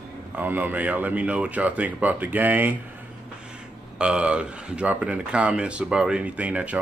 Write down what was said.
I don't know, man. Y'all let me know what y'all think about the game. Drop it in the comments about anything that y'all